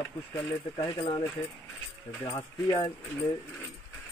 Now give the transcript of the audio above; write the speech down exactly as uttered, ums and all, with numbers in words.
सब कुछ कर ले तो कहे के लाने थे गृहस्थी ले।